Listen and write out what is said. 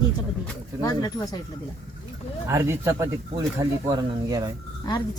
ही चपाती बाजूला ठेवा, साईडला दिला. अर्धी चपाती पोळी खाल्ली पोरांना आणि गेलाय. अर्धी.